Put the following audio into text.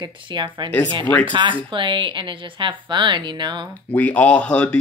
Good to see our friends again and cosplay and to just have fun, you know. We all hugged